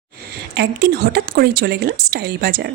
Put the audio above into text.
একদিন হঠাৎ করেই চলে গেলাম স্টাইল বাজার।